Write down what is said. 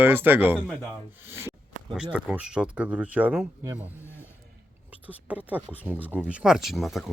Jest tego. Ten medal. Masz taką szczotkę drucianą? Nie mam. To Spartakus mógł zgubić. Marcin ma taką.